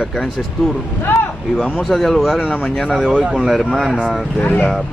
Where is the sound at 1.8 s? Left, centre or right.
Centre.